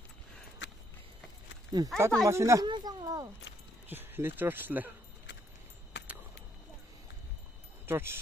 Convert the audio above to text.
Tātung mashina. Hili church lei. Church.